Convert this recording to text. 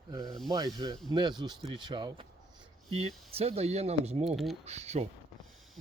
майже не зустрічав. І це дає нам змогу що?